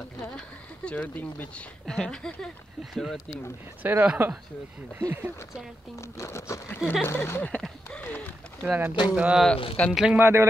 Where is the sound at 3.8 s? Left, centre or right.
Right.